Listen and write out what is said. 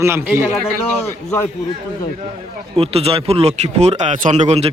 নাম কি? এই জায়গাটা হলো জয়পুর, উত্তর জয়পুর। উত্তর জয়পুর, লক্ষ্মীপুর, চন্দ্রগঞ্জের।